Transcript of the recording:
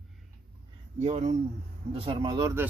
Llevan un desarmador de